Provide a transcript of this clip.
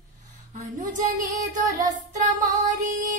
അനുജനേതൊരസ്ത്രമാരി.